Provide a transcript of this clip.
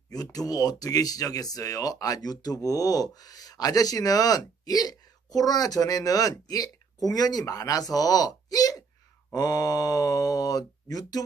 유튜브 어떻게 시작했어요? 아, 유튜브. 아저씨는 예, 코로나 전에는 예, 공연이 많아서 예, 유튜브.